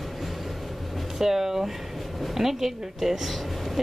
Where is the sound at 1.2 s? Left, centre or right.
Centre.